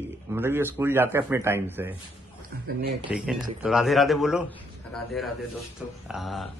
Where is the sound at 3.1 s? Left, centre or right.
Centre.